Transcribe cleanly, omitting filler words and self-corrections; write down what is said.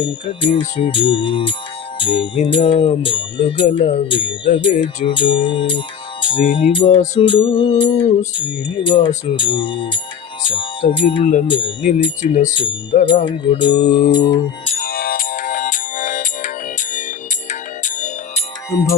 వెంకటేశుడు, వేయి నామాలు గల వేద వేద్యుడు. శ్రీనివాసుడు శ్రీనివాసుడు, సప్తగిరులలో నిలిచిన సుందరాంగుడు.